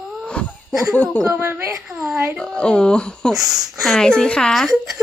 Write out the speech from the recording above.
หนูกลัวมันไม่หายด้วย โอ้หายสิคะ